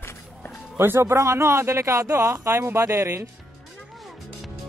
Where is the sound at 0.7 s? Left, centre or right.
Right.